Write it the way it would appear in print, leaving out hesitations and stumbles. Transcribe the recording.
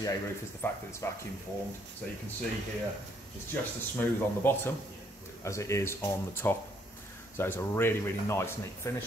Roof is the fact that it's vacuum formed. So you can see here, it's just as smooth on the bottom as it is on the top. So it's a really, really nice, neat finish.